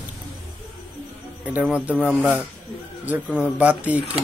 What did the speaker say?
এটার মাধ্যমে আমরা যে কোনো বাতি।